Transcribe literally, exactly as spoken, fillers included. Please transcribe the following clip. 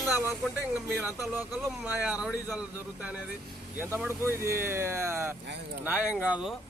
అనుకుంటే ఇంకా మీరంతా లోకల్లో మా రౌడీజాలు జరుగుతాయి అనేది ఎంత మటుకు ఇది న్యాయం కాదు.